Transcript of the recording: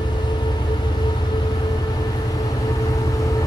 (no speech)